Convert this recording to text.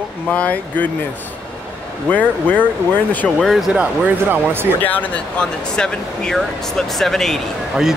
My goodness. Where in the show? Where is it at? Where is it at? I want to see it. We're down on the 7 Pier, slip 780. Are you